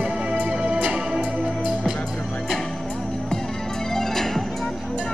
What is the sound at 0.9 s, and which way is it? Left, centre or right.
Music, centre.